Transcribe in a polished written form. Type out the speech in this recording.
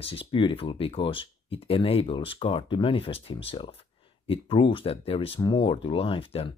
Is beautiful because it enables God to manifest himself. It proves that there is more to life than